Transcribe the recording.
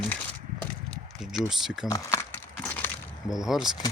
З джойстиком болгарський.